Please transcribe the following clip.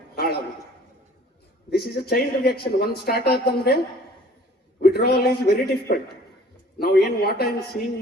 ಹಾಳಾಗೋದು. This is a chain reaction. ಒಂದ್ start ಆತಂದ್ರೆ withdrawal is very difficult. ನಾವು ಏನು what I am seeing.